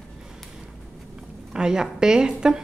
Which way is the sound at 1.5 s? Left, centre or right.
Centre.